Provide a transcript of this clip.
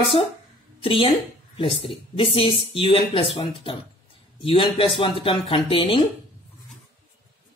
Also 3n plus 3. This is un plus 1th term. Un plus 1th term containing.